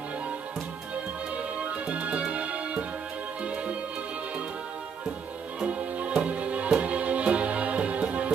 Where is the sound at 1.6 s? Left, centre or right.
Right.